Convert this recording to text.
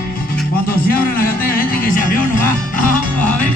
Cuando se abren las gateras, gente que se abrió nomás. Vamos a ver.